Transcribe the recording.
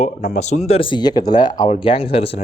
நம்ம சுந்தர் சி இயக்கத்தில் அவர் கேங்ஸ்டர்ஸ்.